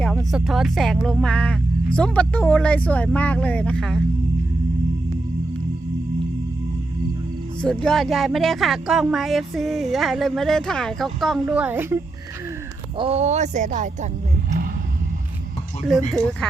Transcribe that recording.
ยวมันสะท้อนแสงลงมา ซุ้มประตูเลยสวยมากเลยนะคะ สุดยอดยายไม่ได้ขากล้องมา FC ยายเลยไม่ได้ถ่ายเขากล้องด้วย โอ้เสียดายจังเลย ลืมถือขา